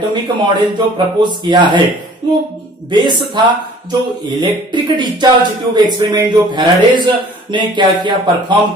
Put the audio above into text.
Atomic model जो propose किया है वो बेस था जो electric discharge tube experiment जो फैराडेज ने क्या किया, परफॉर्म।